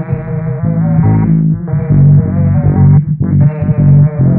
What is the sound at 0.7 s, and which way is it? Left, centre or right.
Music, centre.